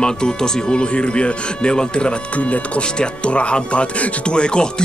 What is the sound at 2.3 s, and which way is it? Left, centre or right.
Speech, left.